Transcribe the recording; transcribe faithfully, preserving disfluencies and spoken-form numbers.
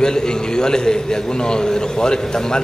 Individuales de, de algunos de los jugadores que están mal.